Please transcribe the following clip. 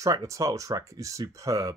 The title track is superb.